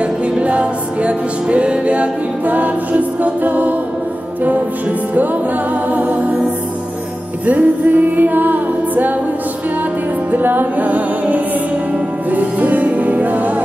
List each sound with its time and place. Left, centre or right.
0.0 s music: right
5.9 s music: right
7.4 s music: right
10.3 s music: right